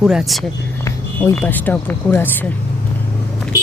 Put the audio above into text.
পুকুর আছে, ওই পাশটাও পুকুর আছে।